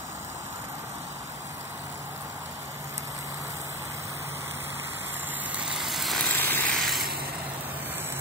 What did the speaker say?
(no speech)